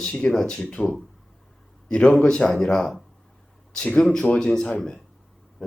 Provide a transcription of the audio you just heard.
시기나 질투 이런 것이 아니라 지금 주어진 삶에.